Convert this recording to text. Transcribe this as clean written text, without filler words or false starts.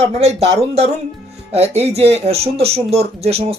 আপনারা এই দারুণ দারুণ এই যে সুন্দর সুন্দর যে সমস্ত।